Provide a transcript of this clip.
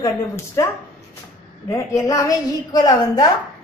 கண்டுபிடிச்சிட்டா எல்லாமே ஈக்குவலாக வந்தால்.